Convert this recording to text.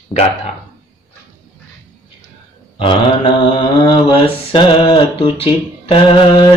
ગાથા. અનવસતુ ચિત્ત.